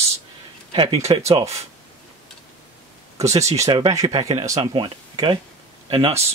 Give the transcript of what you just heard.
Have been clipped off because this used to have a battery pack in it at some point, okay? And that's